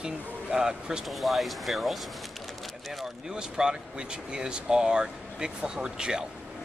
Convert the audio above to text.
Crystallized barrels. And then our newest product, which is our Big for Her gel.